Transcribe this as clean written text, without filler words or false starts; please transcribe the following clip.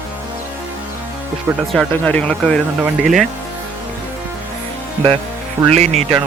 Push button സ്റ്റാർട്ടും കാര്യങ്ങളൊക്കെ വരുന്നുണ്ട് വണ്ടിയിൽ. ഫുള്ളി നീറ്റാണ്.